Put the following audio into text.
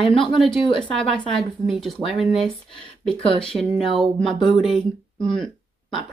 I am not going to do a side-by-side with me just wearing this because, you know, my booty, my